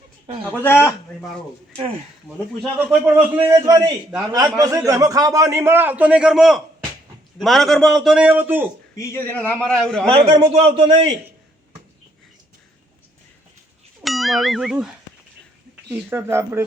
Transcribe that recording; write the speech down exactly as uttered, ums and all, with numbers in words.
આગો જા. નહીં મારો. મને પૂછ્યા વગર કોઈ પણ વસ્તુ નહીં વેચવાની. આજ પછી ઘરમાં ખાવા બાવા નહીં મળે, આવતો નહીં ઘરમાં. મારા ઘરમાં આવતો નહીં હવે તું. પી જો તેના ના મારા એવું રહેવા મારા ઘરમાં તું આવતો નહીં. મારું બધું પિતા આપણે.